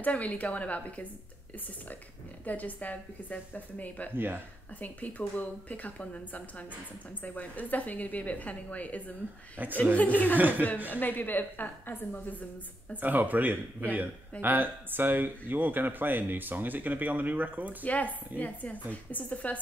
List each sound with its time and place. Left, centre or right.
0.0 s a woman's voice: left
2.4 s a woman's voice: left
4.1 s speech: right
4.7 s a woman's voice: left
9.6 s speech: right
9.9 s a woman's voice: left
10.3 s speech: right
10.9 s a woman's voice: left
13.0 s speech: right
17.8 s a woman's voice: left